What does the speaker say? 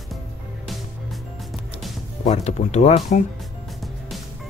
Cuarto punto bajo.